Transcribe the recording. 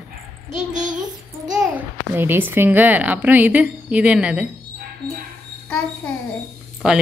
Ladies finger. அப்புறம் இது என்னது?